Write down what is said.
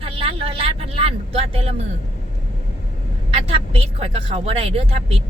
พันล้านร้อยล้านพันล้านตัวแต่ละมือ อันถ้าปิดข่อยก็เขาบ่ได้เด้อถ้าปิด